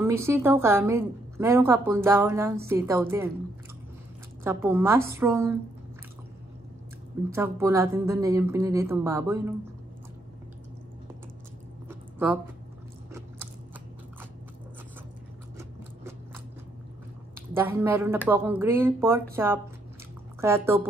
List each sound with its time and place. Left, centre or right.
0.0 s a woman's voice: centre
4.4 s a woman's voice: centre
7.2 s a woman's voice: centre
11.9 s a sound: centre
15.5 s a sound: centre
17.6 s a woman's voice: centre